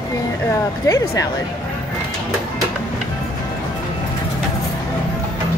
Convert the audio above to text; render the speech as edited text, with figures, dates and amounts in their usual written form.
Potato salad.